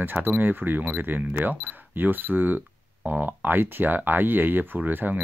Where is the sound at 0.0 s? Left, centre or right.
Right.